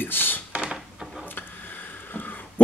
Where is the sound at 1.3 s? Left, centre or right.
Left.